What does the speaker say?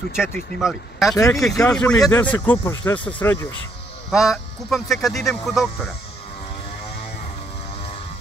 Su četiri snimali. Čekaj, kaži mi gde se kupaš, gde se sređuješ? Pa kupam se kad idem kod doktora.